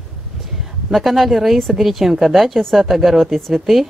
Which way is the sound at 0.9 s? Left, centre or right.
Centre.